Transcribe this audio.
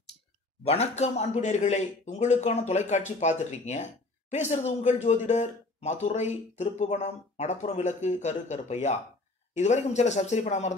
வணக்கம் அன்பு நேயர்களே, உங்களுக்கான தொலைக்காட்சி பார்த்துட்டு இருக்கீங்க. பேசுறது உங்கள் ஜோதிடர், மதுரை திருப்புவனம் மடப்புரம் விளக்கு கருப்பையா. இது வரைக்கும் சில சப்ஸ்கிரைப் பண்ணாமல்.